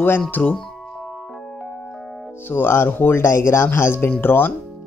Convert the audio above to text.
And through. So our whole diagram has been drawn.